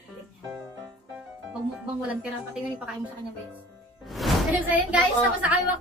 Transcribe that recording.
Pag mukbang walang tira, pati yun ipakain mo sa kanya, guys. Ayun, so yun guys, tapos na kami.